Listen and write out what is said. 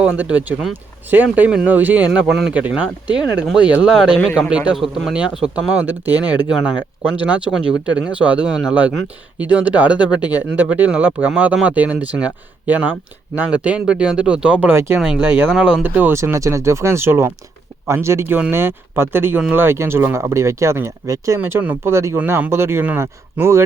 வந்துட்டு வச்சிடணும். Same time இன்னொரு விஷயம் என்ன பண்ணணும்னு கேட்டிங்கன்னா, தேன் எடுக்கும்போது எல்லா அடையுமே கம்ப்ளீட்டாக சுத்தமாக வந்துட்டு தேனே எடுக்க வேணாங்க. கொஞ்ச நாச்சும் கொஞ்சம் விட்டு எடுங்க. ஸோ அதுவும் நல்லாயிருக்கும். இது வந்துட்டு அடுத்த பெட்டிங்க. இந்த பெட்டியில் நல்லா பிரமாதமாக தேன் இருந்துச்சுங்க. ஏன்னா நாங்கள் தேன் பெட்டி வந்துட்டு ஒரு தோப்பில் வைக்கணும்னு வைங்களேன், எதனால் வந்துட்டு ஒரு சின்ன சின்ன டிஃப்ரென்ஸ் சொல்லுவோம். 5 அடிக்கு 1, 10 அடிக்கு 1லாம் வைக்கணும்னு சொல்லுவாங்க. அப்படி வைக்காதீங்க. வைக்க மிச்சம் 30 அடிக்கு 1, 50 அடிக்கு 1, 100.